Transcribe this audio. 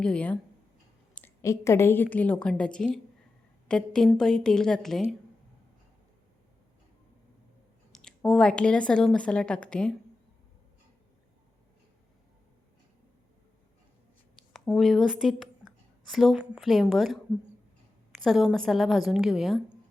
घेऊया. एक कढई घेतली लोखंडाची, त्यात 3 पळी तेल घातले व वाटलेला सर्व मसाला टाकते. व्यवस्थित स्लो फ्लेमवर सर्व मसाला भाजून घेऊया.